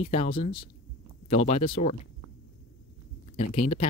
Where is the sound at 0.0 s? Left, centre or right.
Centre.